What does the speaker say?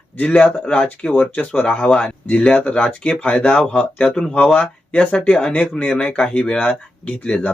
जिल्ह्यात राजकीय वर्चस्व राहावा, जिल्ह्यात राजकीय फायदा त्यातून व्हावा यासाठी अनेक निर्णय काही वेळा घेतले जातात.